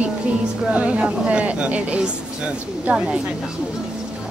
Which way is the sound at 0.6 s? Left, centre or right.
Centre.